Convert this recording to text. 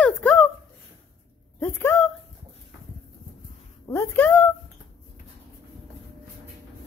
Let's go. Let's go. Let's go.